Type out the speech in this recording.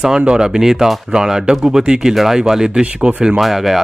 सांड और अभिनेता राणा डग्गुबाती की लड़ाई वाले दृश्य को फिल्माया गया।